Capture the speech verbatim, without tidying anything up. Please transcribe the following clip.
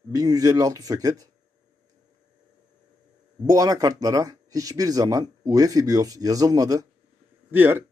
bin yüz elli altı soket. Bu anakartlara hiçbir zaman U E F I BIOS yazılmadı. Diğer